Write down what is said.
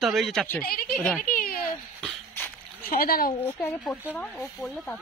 হবে, এই যে চাপছে। এটা কি? দাঁড়াও, ওকে আগে পড়তে দাও, ও পড়লে তারপর।